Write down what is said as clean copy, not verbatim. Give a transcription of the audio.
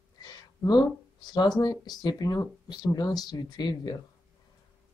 но с разной степенью устремленности ветвей вверх.